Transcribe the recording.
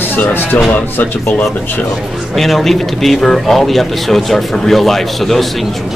Still such a beloved show. You know, Leave It to Beaver, all the episodes are from real life, so those things